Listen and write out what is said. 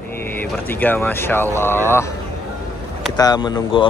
Nih bertiga, Masya Allah. Kita menunggu.